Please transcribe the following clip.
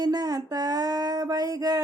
नाता बाई.